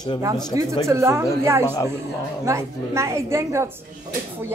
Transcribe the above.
Ja, anders duurt het te lang. Juist. Maar ik denk dat ik voor jou.